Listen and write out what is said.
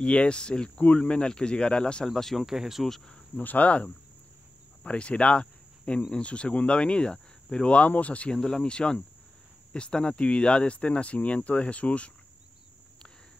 Y es el culmen al que llegará la salvación que Jesús nos ha dado. Aparecerá en su segunda venida, pero vamos haciendo la misión. Esta natividad, este nacimiento de Jesús,